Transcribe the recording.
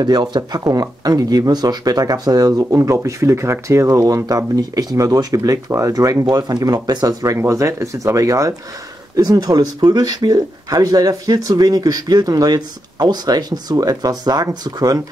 Der auf der Packung angegeben ist, aber später gab es ja so unglaublich viele Charaktere und da bin ich echt nicht mehr durchgeblickt, weil Dragon Ball fand ich immer noch besser als Dragon Ball Z, ist jetzt aber egal. Ist ein tolles Prügelspiel, habe ich leider viel zu wenig gespielt, um da jetzt ausreichend zu etwas sagen zu können.